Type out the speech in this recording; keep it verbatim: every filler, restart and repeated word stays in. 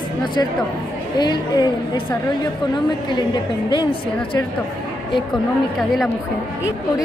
¿No es cierto?, el, el desarrollo económico y la independencia, ¿no es cierto?, económica de la mujer. Y por